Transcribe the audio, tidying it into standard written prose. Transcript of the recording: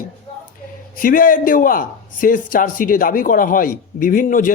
সিবিআইয়ের দেওয়া শেষ চার্জশিটে দাবি করা হয়, বিভিন্ন জেলা।